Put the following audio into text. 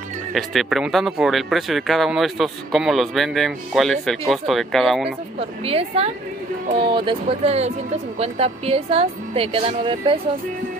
Preguntando por el precio de cada uno de estos, cómo los venden, cuál es el costo de cada uno. 10 pesos por pieza, o después de 150 piezas te queda 9 pesos.